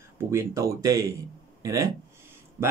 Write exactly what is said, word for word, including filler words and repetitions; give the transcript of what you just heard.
ពោះវៀនតូចទេ ឃើញទេ?